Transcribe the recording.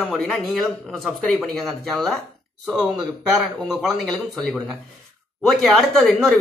அப்படின்னா நீங்களும் சப்ஸ்கிரைப் பண்ணிக்கோங்க அந்த சேனலை. ஸோ உங்கள் பேரண்ட் உங்கள் குழந்தைங்களுக்கும் சொல்லிக் கொடுங்க. ஓகே, அடுத்தது இன்னொரு.